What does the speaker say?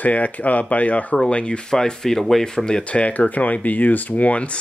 Attack by hurling you 5 feet away from the attacker. It can only be used once.